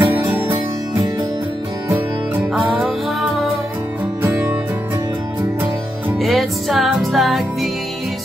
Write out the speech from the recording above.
Uh-huh. It's times like these.